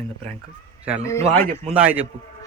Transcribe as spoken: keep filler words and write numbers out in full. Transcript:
Prank Shalini, నువ్వు hi చెప్పు ముందు, హాయ్ చెప్పు.